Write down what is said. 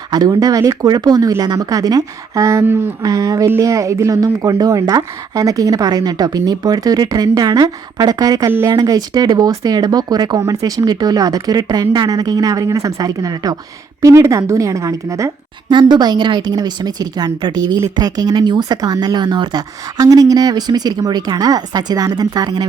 അതുകൊണ്ട് വലിയ കുഴപ്പമൊന്നുമില്ല, നമുക്കതിനെ വലിയ ഇതിലൊന്നും കൊണ്ടുപോകണ്ട എന്നൊക്കെ ഇങ്ങനെ പറയുന്നു കേട്ടോ. പിന്നെ ഇപ്പോഴത്തെ ഒരു ട്രെൻഡാണ് പടക്കാരെ കല്യാണം കഴിച്ചിട്ട് ഡിവോഴ്സ് നേടുമ്പോൾ കുറേ കോമ്പൻസേഷൻ കിട്ടുമല്ലോ, അതൊക്കെ ഒരു ട്രെൻഡാണ് എന്നൊക്കെ ഇങ്ങനെ അവരിങ്ങനെ സംസാരിക്കുന്നുണ്ട് കേട്ടോ. പിന്നീട് നന്ദുവിനെയാണ് കാണിക്കുന്നത്. നന്ദു ഭയങ്കരമായിട്ട് ഇങ്ങനെ വിഷമിച്ചിരിക്കുകയാണ് കേട്ടോ. ടിവിയിൽ ഇത്രയൊക്കെ ഇങ്ങനെ ന്യൂസൊക്കെ വന്നല്ലോ എന്നോർത്ത്. അങ്ങനെ ഇങ്ങനെ വിഷമിച്ചിരിക്കുമ്പോഴേക്കാണ് സച്ചിദാനന്ദൻ സാർ ഇങ്ങനെ